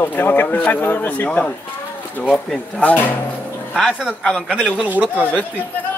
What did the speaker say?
Tengo que pintar color rosita. Lo voy a pintar. Ah, ese a Don Candy le gustan los burros transvestis.